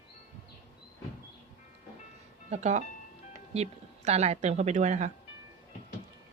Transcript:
แล้วก็ หยิบสาหร่ายเติมเข้าไปด้วยนะคะ